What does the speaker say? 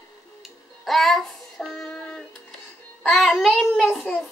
Mrs.